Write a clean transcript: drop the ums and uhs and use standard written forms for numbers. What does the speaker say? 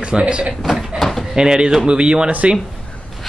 Excellent. Any ideas what movie you want to see?